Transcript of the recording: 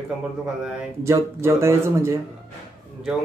कंबर दुखायचं आहे. जेवता यायचं म्हणजे? जेवण.